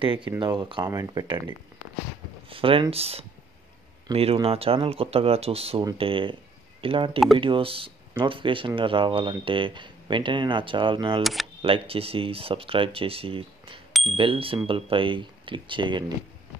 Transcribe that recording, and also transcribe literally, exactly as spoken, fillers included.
కింద ఒక కామెంట్ పెట్టండి. ఫ్రెండ్స్, మీరు నా ఛానల్ కొత్తగా చూస్తూ ఉంటే ఇలాంటి వీడియోస్ నోటిఫికేషన్గా రావాలంటే వెంటనే నా ఛానల్ లైక్ చేసి సబ్స్క్రైబ్ చేసి బెల్ సింబల్పై క్లిక్ చేయండి.